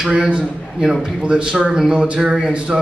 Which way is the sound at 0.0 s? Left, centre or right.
Centre.